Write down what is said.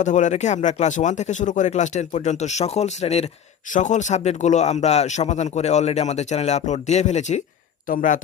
কথা বলে রেখে, আমরা ক্লাস 1 থেকে শুরু করে ক্লাস 10 পর্যন্ত সকল শ্রেণীর সকল সাবজেক্টগুলো আমরা সমাধান করে অলরেডি আমাদের চ্যানেলে আপলোড দিয়ে ফেলেছি। তোমরা।